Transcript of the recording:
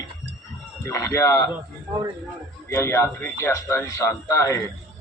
ते उद्या या यात्रेची असणारी सांगता आहे.